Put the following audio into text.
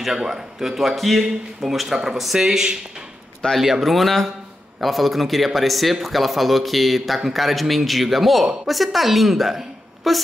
De agora. Então eu tô aqui, vou mostrar pra vocês. Tá ali a Bruna. Ela falou que não queria aparecer porque ela falou que tá com cara de mendiga. Amor, você tá linda. Você